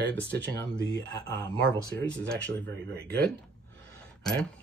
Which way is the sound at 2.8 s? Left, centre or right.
Right.